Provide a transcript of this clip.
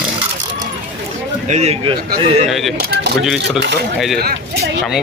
এই যে গুজুরি ছোট ছোট, এই যে শামুক।